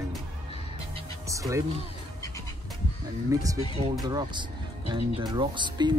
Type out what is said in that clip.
Slim and mixed with all the rocks, and the rocks been.